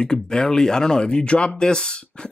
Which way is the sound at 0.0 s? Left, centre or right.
Centre.